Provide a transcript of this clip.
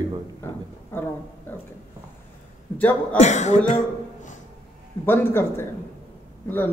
Around, okay. जब आप boiler बंद करते हैं, मतलब।